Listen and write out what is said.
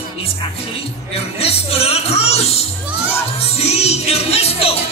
Is actually Ernesto de la Cruz. Si Ernesto.